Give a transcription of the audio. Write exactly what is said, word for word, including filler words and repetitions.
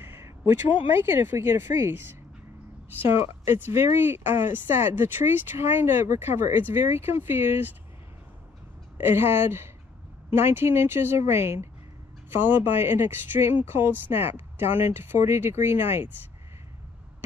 which won't make it if we get a freeze. So it's very uh, sad. The tree's trying to recover. It's very confused. It had nineteen inches of rain, followed by an extreme cold snap down into forty degree nights.